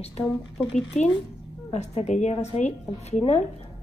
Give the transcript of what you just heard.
Está un poquitín hasta que llegas ahí al final.